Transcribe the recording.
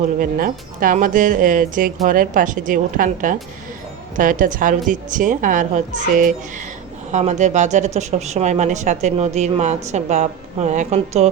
ভুলবেন না। তা আমাদের যে ঘরের পাশে যে উঠানটা, তা এটা ঝাড়ু দিচ্ছি। আর হচ্ছে আমাদের বাজারে তো সবসময় মানে সাথে নদীর মাছ বা এখন তো।